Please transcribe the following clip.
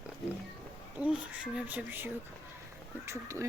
Unutmuşum, yapacak bir şey yok. Çok da